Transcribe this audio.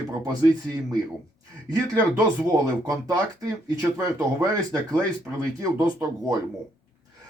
Пропозиції миру. Гітлер дозволив контакти, і 4 вересня Клейст прилетів до Стокгольму.